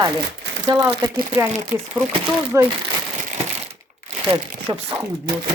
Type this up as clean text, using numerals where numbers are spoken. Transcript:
Далі взяла отакі пряники з фруктозою, це щоб схуднути.